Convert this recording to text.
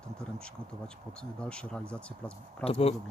Ten teren przygotować pod dalsze realizację prac budowlanych.